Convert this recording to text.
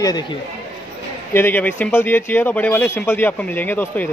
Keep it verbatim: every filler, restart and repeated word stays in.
ये देखिए, ये देखिए भाई, सिंपल दिए चाहिए तो बड़े वाले सिंपल दिए आपको मिल जाएंगे दोस्तों। ये।